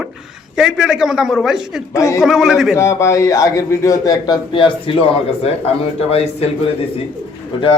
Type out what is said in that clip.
এই পেয়ারটা কেমন দাম পড়বে ভাই? একটু কমে বলে দিবেন। ভাই আগের ভিডিওতে একটা পেয়ার ছিল আমার কাছে, আমি ওইটা ভাই সেল করে দিছি, ওইটা।